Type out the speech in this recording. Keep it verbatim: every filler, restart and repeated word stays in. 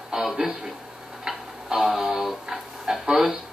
Of this ring. Uh, at first,